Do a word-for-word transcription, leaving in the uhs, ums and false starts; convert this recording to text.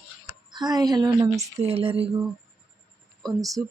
Hi, hello, ನಮಸ್ತೆ ಎಲ್ಲರಿಗೂ. ಒಂದು.